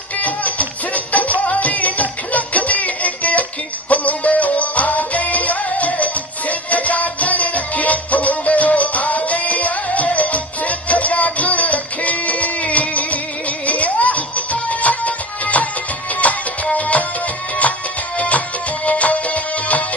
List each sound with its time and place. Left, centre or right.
0.2 s music: left
16.7 s music: left